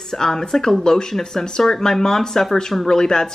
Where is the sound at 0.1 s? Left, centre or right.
Centre.